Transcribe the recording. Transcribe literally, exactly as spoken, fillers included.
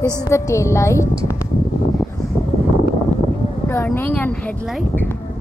This is the tail light, turning and headlight.